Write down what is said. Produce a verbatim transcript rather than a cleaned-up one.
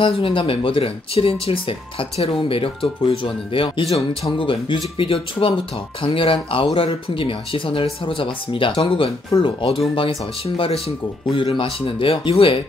방탄소년단 멤버들은 칠 인 칠 색 다채로운 매력도 보여주었는데요. 이중 정국은 뮤직비디오 초반부터 강렬한 아우라를 풍기며 시선을 사로잡았습니다. 정국은 홀로 어두운 방에서 신발을 신고 우유를 마시는데요. 이후에